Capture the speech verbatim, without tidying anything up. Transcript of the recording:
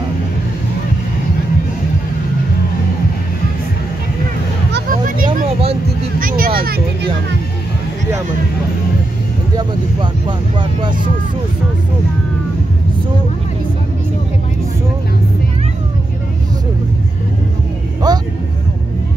Andiamo avanti di più alto, andiamo. Andiamo di qua. Andiamo di qua, qua, qua, qua, su, su, su, su. Su. Su. Su. Oh!